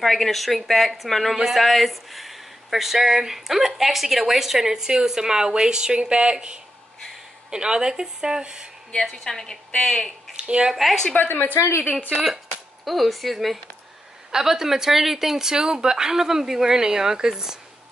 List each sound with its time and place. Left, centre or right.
0.0 s a woman's voice: centre
9.1 s a woman's voice: centre
10.3 s speech: right
10.7 s speech: centre
11.1 s a woman's voice: left
12.8 s speech: centre
14.3 s speech: centre